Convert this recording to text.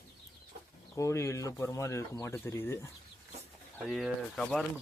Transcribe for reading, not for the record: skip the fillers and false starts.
கோழி வெளில போகிற மாதிரி இருக்க மாட்டே தெரியுது. அது கபாருன்னு.